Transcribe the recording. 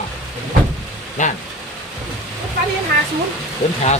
นั่น ฝันเห็น 50 เห็นหา